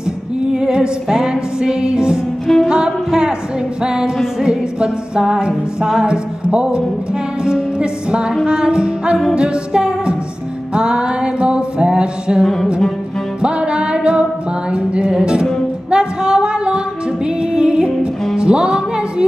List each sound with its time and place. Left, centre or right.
0.5 s music: right
2.4 s music: centre
2.7 s music: centre
15.9 s female singing: right
17.4 s music: right